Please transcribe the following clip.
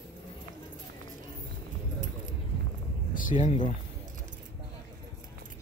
Haciendo.